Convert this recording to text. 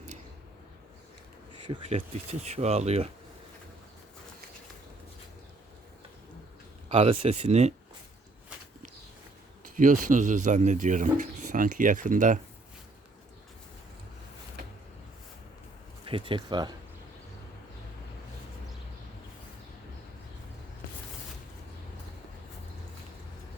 Şükrettikçe çoğalıyor. Arı sesini duyuyorsunuz zannediyorum. Sanki yakında petek var.